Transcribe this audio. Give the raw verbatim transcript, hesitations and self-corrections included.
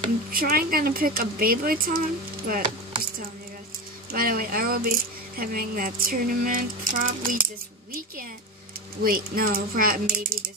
I'm trying gonna pick a Beyblade time, but just telling you guys. By the way, I will be having that tournament probably this weekend. Wait, no, probably maybe this.